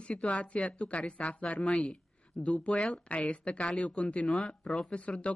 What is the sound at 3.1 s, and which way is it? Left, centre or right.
Speech, left.